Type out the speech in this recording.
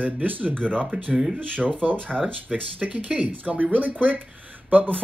This is a good opportunity to show folks how to fix a sticky key. It's going to be really quick, but before